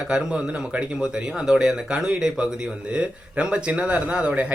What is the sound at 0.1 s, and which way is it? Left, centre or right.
A man's voice, centre.